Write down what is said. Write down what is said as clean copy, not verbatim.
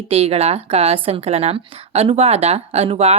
ಕವಿತೆಗಳ ಸಂಕಲನ. ಅನುವಾದ.